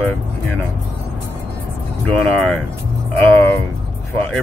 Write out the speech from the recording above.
But, you know, I'm doing all right. For